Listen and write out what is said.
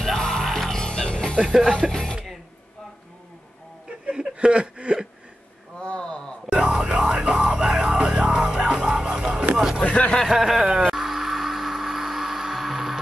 Fuck me and fuck. Oh.